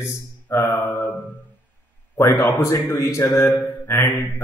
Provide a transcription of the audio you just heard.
quite opposite to each other, and